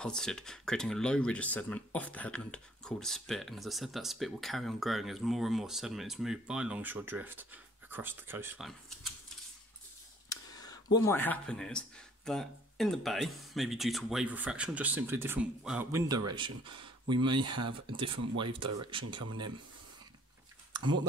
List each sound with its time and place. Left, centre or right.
0.0 s speech: centre
10.3 s a sound: centre
11.1 s speech: centre